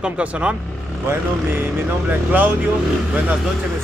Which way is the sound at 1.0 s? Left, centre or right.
Right.